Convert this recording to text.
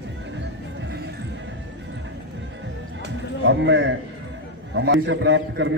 अब मैं हमारी से प्राप्त करने।